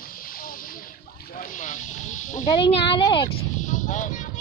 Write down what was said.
Ang galing ni Alex.